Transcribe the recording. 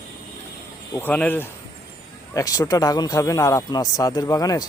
ওখানের 100টা ড্রাগন খাবেন আর আপনার ছাদের বাগানের।